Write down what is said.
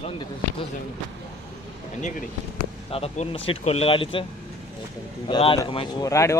लावून देतो आणि इकडे. तर आता पूर्ण सीट खोललं गाडीचं. राडे.